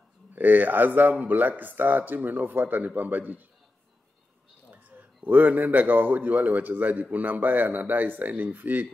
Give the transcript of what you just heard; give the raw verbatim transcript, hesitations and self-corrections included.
E, Azam, Black Star, timu inayofuata ni Pamba Jiji. Wewe nenda kawahoji wale wachezaji, kuna ambaye anadai signing fee.